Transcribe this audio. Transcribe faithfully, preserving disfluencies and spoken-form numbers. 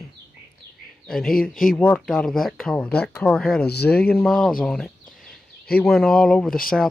And he, he worked out of that car. That car had a zillion miles on it. He went all over the South.